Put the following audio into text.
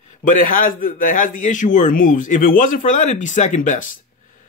But it has the issue where it moves. If it wasn't for that, it'd be second best.